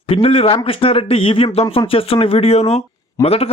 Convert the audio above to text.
Pinnelli Ramakrishna Reddy EVM ధ్వంసం చేస్తున్న వీడియోను మొదటగా